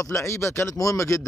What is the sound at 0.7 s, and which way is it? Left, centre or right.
Speech, left.